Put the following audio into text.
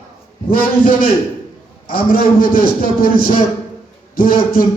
প্রয়োজনে আমরা উপদেষ্টা পরিষদ দু একজন।